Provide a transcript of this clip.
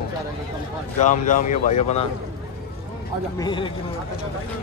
जाम जाम ये भाई अपना।